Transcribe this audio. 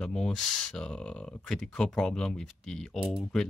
The most critical problem with the old grid.